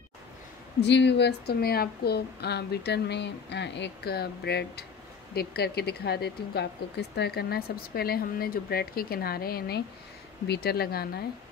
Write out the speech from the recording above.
जी viewers, तो मैं आपको बीटर में एक ब्रेड डिप करके दिखा देती हूँ कि आपको किस तरह करना है। सबसे पहले हमने जो ब्रेड के किनारे इन्हें बीटर लगाना है।